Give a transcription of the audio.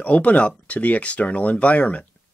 Open up to the external environment.